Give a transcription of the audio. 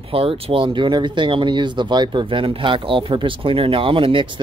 Parts while I'm doing everything, I'm going to use the Viper Venom Pack all-purpose cleaner. Now I'm going to mix